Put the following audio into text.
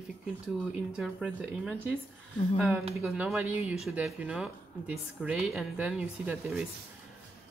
Difficult to interpret the images because normally you should have this gray, and then you see that there is.